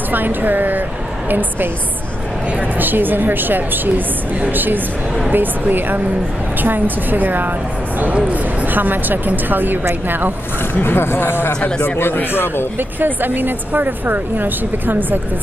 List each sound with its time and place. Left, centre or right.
0.1 s speech: right
2.8 s speech: right
10.7 s speech: left
12.7 s speech: right